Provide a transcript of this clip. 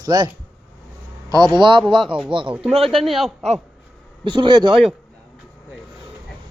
খাও বাবা, বাবা খাও, বাবা খাও। তোমরা খাইতায় নি? আও, আও। বিস্কুট খাই দাও, আইও।